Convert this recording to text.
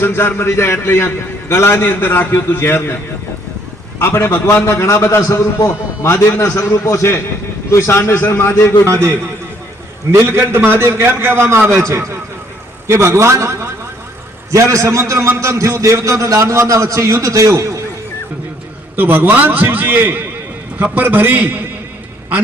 સંસાર મરી જાય એટલે અહીંયા ગળાની અંદર રાખ્યું હતું ઝેરને. આપણે ભગવાનના ઘણા બધા સ્વરૂપો, મહાદેવના સ્વરૂપો છે. કોઈ સામેશ્વર મહાદેવ, કોઈ મહાદેવ. નીલકંઠ મહાદેવ કેમ કહેવામાં આવે છે કે ભગવાન જ્યારે સમુદ્ર મંથન થયું, દેવતા અને દાનવના વચ્ચે યુદ્ધ થયું, તો ભગવાન શિવજીએ ખપ્પર ભરી.